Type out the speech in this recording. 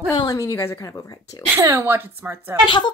Well, I mean, you guys are kind of overhyped too. Watch it, smart so. And Hufflepuff.